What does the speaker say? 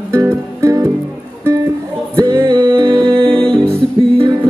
There used to be a